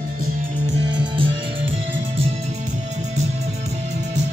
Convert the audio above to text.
(no speech)